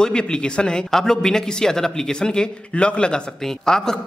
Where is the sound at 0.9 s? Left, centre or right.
Centre.